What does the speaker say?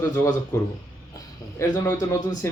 যোগাযোগ করব। এর জন্য হয়তো নতুন সিম।